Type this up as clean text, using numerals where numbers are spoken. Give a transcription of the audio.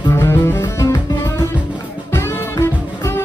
(no speech)